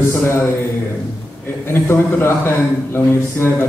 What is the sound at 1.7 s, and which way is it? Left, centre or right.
A man's voice, left.